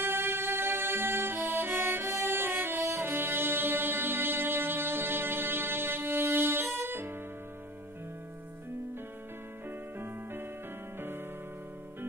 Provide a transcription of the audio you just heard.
(no speech)